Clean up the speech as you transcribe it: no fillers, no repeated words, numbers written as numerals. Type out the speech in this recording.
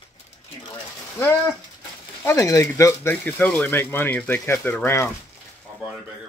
Keep it around. Yeah, I think they could totally make money if they kept it around. I brought it back.